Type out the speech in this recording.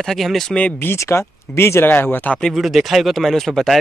था कि हमने इसमें बीज लगाया हुआ था, आपने वीडियो देखा होगा तो मैंने उसमें बताया।